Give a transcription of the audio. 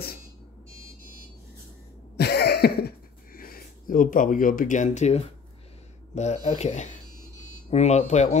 It'll probably go up again too. But okay. We're gonna let it play out one.